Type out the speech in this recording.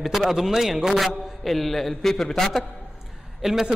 بتبقى ضمنيا جوه ال paper بتاعتك. ال method.